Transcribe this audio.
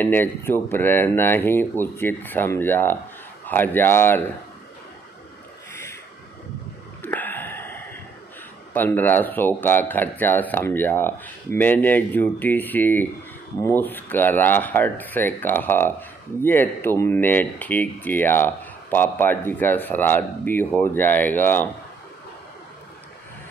मैंने चुप रहना ही उचित समझा। 1000-1500 का खर्चा समझा। मैंने झूठी सी मुस्कराहट से कहा, ये तुमने ठीक किया, पापा जी का श्राद्ध भी हो जाएगा।